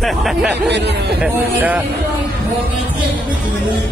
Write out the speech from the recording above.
ไม่เป็นเลย